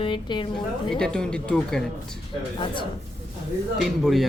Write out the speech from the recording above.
ওয়েটের মধ্যে? এটা 22 ক্যারেট। আচ্ছা। 3 ভরি।